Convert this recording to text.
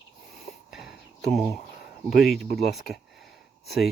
Тому беріть, будь ласка, цей.